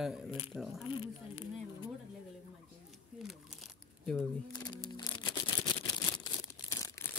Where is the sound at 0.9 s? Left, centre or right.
Left.